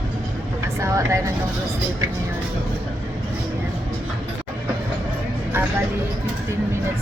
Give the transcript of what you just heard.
Asawa tayo ng noodles dito ngayon. Ayan. Bali, 15 minutes.